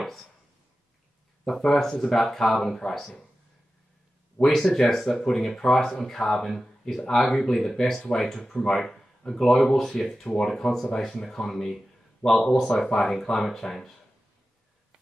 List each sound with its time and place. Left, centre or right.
0.0 s a sound: centre
1.4 s speech: centre
4.4 s speech: centre
12.2 s speech: left
12.5 s speech: centre